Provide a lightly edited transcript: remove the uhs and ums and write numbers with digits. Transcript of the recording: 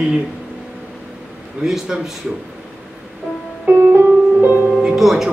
Но есть там все. И то, о чем